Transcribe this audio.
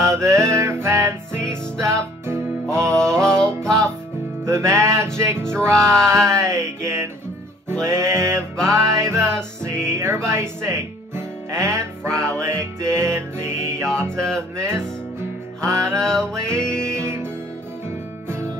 Other fancy stuff. Oh, Puff, the magic dragon, lived by the sea. Everybody sing. And frolicked in the autumn mist, Honolulu.